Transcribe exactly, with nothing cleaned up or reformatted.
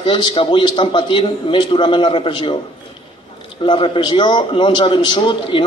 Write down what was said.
Aquells que avui estan patint més durament la repressió. La repressió no ens ha vençut i no.